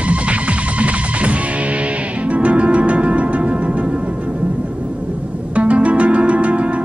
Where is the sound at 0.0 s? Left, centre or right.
Right.